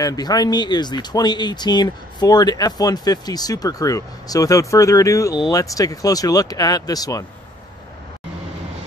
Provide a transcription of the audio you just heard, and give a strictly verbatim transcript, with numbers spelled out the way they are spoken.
And behind me is the twenty eighteen Ford F one fifty SuperCrew. So without further ado, let's take a closer look at this one.